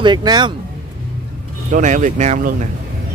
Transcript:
Việt Nam. Cô này ở Việt Nam luôn nè.